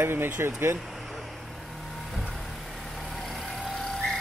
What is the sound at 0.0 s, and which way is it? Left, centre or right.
Speech, right.